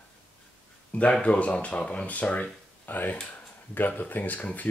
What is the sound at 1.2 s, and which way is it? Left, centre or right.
Speech, left.